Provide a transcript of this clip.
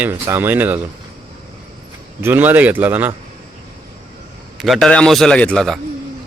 6 महिने अजून. जूनमध्ये घेतला होता ना, गटार अमावस्येला घेतला होता.